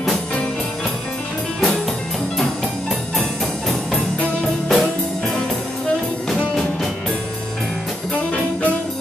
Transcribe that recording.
(no speech)